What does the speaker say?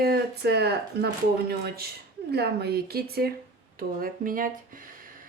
Це наповнювач для моєї кіці, туалет міняти.